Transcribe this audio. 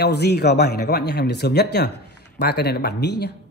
LG G7 này các bạn nhé, hàng sớm nhất nhá. Ba cây này là bản Mỹ nhá.